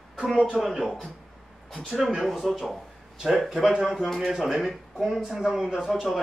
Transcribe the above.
큰 목적은요, 구체적 내용으로 썼죠. 개발 제한 구역 내에서 레미콘 생산공장 설치가.